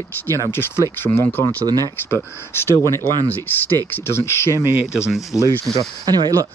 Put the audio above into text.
You know, just flicks from one corner to the next, but still when it lands, it sticks. It doesn't shimmy, it doesn't lose control. Anyway, look,